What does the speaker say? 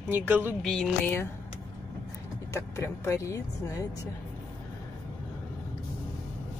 Не голубиные. И так прям парит, знаете.